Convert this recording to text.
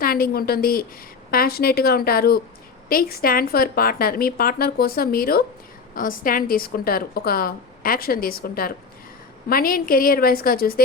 Standing ఉంటుంది, ప్యాషనేట్గా ఉంటారు. Take stand for partner. Me partner కోసం మీరు స్టాండ్ తీసుకుంటారు, ఒక యాక్షన్ తీసుకుంటారు. Money and career వైజ్గా చూస్తే.